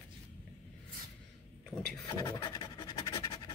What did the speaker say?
24.